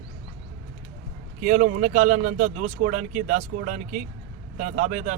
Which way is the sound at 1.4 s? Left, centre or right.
Centre.